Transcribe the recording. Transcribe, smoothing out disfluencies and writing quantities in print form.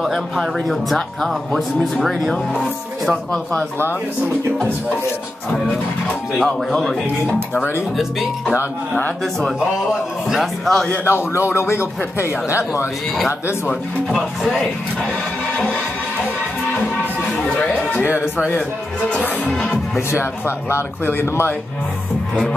EmpireRadio.com, Voices Music Radio. Star Qualifiers Live. Oh, wait, hold on. Y'all ready? This beat? No, not this one. Oh, yeah, no, we ain't gonna pay y'all that much. Not this one. Yeah, this right here. Make sure I clap loud and clearly in the mic.